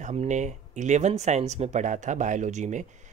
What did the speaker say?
हमने 11 साइंस में पढ़ा था बायोलॉजी में।